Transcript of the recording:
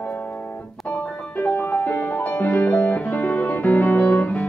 (no speech)